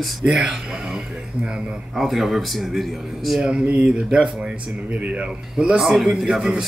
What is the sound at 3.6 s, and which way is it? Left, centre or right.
Speech, right.